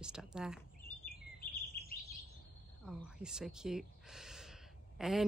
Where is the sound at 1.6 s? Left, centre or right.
Left.